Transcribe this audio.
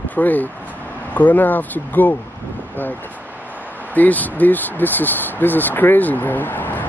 Pray Corona have to go. Like this is crazy, man.